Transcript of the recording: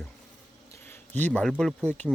이 말벌 포획기.